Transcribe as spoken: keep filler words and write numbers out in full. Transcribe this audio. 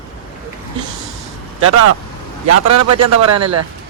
ചേട്ടാ, യാത്രനെ പറ്റി എന്താ പറയാനല്ലേ?